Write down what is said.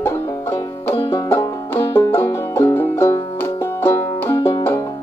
(no speech)